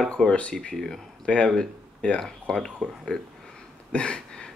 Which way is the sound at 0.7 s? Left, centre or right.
Centre.